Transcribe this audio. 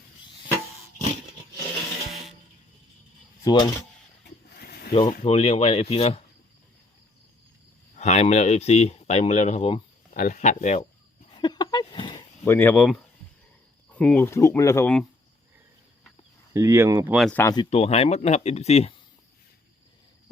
ส่วน เดี๋ยวผมเลี้ยงไว้ FC นะ หายมาแล้ว FC ไปมาแล้วนะครับผมอาลาดแล้ว เบอร์นี้ครับผม หูทะลุมาแล้วครับผม เลี้ยงประมาณ30ตัวหายหมดนะครับ FC.